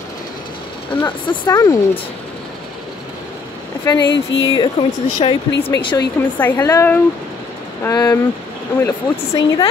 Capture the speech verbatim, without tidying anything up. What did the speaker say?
And that's the stand. If any of you are coming to the show, please make sure you come and say hello. Um, and we look forward to seeing you there.